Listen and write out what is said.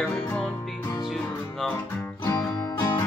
It won't be too long.